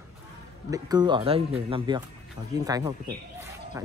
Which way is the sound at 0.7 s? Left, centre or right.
Centre.